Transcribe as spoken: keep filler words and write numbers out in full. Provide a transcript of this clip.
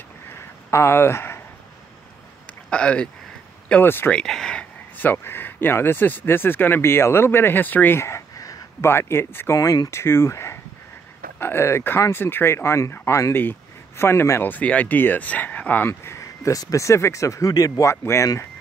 uh, uh, illustrate. So, you know, this is this is gonna be a little bit of history, but it's going to uh, concentrate on, on the fundamentals, the ideas, um, the specifics of who did what when.